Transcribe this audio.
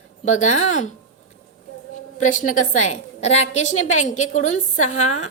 बघा, प्रश्न कसा आहे. राकेशने बँकेकडून 6.